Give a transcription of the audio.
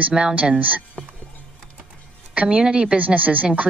Mountains. Community businesses include